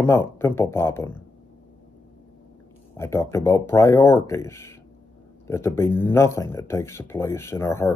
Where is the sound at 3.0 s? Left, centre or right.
Centre.